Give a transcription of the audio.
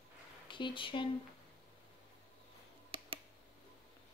Kitchen.